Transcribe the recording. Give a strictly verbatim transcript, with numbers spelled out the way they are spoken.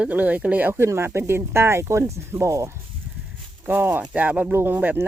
เลยก็เลยเอาขึ้นมาเป็นดินใต้ก้นบ่อ ก็จะบำรุงแบบ